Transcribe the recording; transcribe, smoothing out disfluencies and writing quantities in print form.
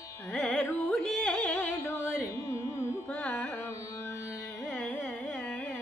அருளேலோரெம்பாவாய்.